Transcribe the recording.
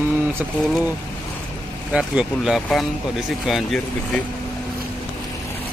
10.28 kondisi banjir gede.